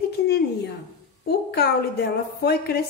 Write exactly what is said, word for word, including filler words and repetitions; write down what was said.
Pequenininha. O caule dela foi crescendo.